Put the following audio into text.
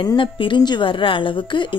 எண்ணெய் பிரிஞ்சு வர்ற அளவுக்கு.